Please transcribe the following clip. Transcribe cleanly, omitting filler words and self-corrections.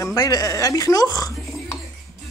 Heb je genoeg?